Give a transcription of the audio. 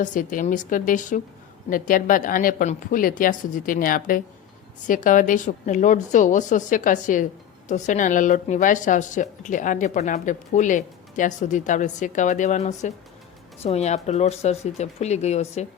સરસ રીતે મિક્સ કરી દઈશું અને ત્યારબાદ આને પણ ફૂલે ત્યાં સુધી તેને આપણે શેકાવા દઈશું. અને લોટ જો ઓછો શેકાશે તો ચણાના લોટની વાસ આવશે, એટલે આને પણ આપણે ફૂલે ત્યાં સુધી તો આપણે શેકાવા દેવાનો છે. જો અહીંયા આપણો લોટ સરસ રીતે ફૂલી ગયો છે.